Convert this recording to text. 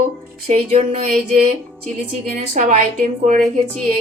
সেই জন্য এই যে চিলি চিকেনের সব আইটেম করে রেখেছি।